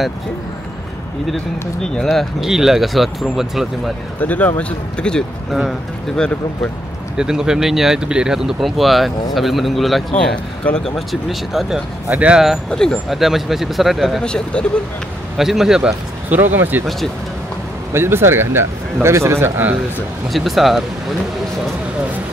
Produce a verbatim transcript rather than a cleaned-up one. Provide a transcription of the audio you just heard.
Itu dia tunggu family-nya lah. Gila ke solat perempuan solat Jumaat? Tak adalah, macam terkejut. Ha, tiba ada perempuan. Dia tunggu family-nya, itu bilik rehat untuk perempuan Oh. sambil menunggu lelakinya. Oh, kalau kat masjid Malaysia tak ada. Ada. Ada ke? Ada masjid-masjid besar ada. Tapi masjid aku tak ada pun. Masjid masjid apa? Surau ke masjid? Masjid. Masjid besar ke? Enggak. Enggak biasa-biasa. Besar sangat, Ah. biasa. Masjid besar. Oh, ni besar. Ha.